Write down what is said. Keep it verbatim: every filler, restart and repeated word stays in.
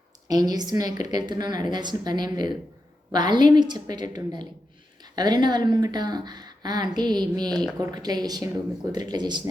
ఏం చేస్తున్నావు, ఎక్కడికి వెళ్తున్నావు అని అడగాల్సిన పని ఏం లేదు. వాళ్ళే మీకు చెప్పేటట్టు ఉండాలి. ఎవరైనా వాళ్ళ ముంగట అంటే మీ కొడుకు ఇట్లా చేసిండు, మీ కూతురు ఇట్లా చేసింది.